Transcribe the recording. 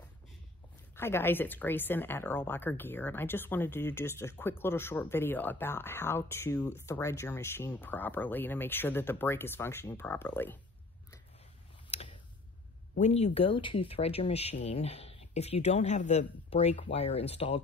Hi guys, it's Grayson at Erlbacher Gear, and I just wanted to do just a quick little short video about how to thread your machine properly and to make sure that the brake is functioning properly. When you go to thread your machine, if you don't have the brake wire installed